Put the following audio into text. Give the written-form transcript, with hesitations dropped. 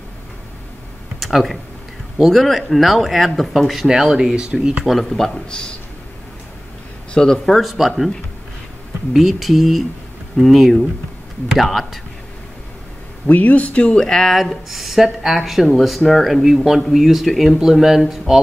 Okay, we're gonna now add the functionalities to each one of the buttons. So the first button, BT new dot. We used to add set action listener, and we used to implement all